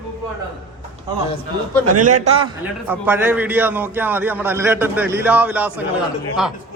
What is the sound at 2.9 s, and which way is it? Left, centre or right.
A man's voice, centre.